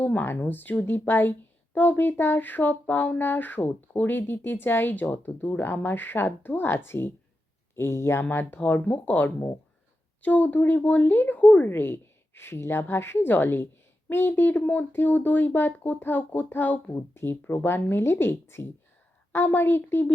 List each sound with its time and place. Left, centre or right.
0.0 s a woman's voice: left
8.2 s a woman's voice: left